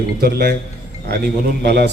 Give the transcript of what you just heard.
उतरलाय आणि म्हणून मला.